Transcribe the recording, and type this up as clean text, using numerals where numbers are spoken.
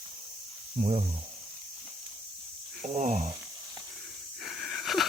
뭐야, 이거. 어.